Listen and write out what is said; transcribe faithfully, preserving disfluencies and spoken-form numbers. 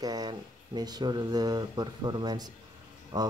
Can measure the performance of.